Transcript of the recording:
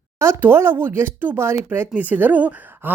ಆ ತೋಳವು ಎಷ್ಟು ಬಾರಿ ಪ್ರಯತ್ನಿಸಿದರೂ.